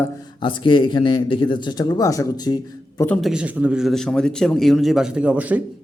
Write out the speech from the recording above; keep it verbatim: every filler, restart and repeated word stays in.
আজকে এখানে দেখিয়ে দেওয়ার চেষ্টা করবো। আশা করছি প্রথম থেকে শেষ পর্যন্ত ভিডিওতে সময় দিচ্ছি এবং এই অনুযায়ী বাসা থেকে অবশ্যই।